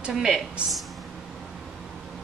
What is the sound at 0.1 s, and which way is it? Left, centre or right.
Speech, centre.